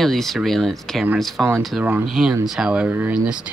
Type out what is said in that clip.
Of these surveillance cameras fall into the wrong hands, however, and this